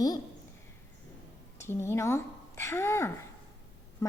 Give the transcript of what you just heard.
ทีนี้เนาะถ้า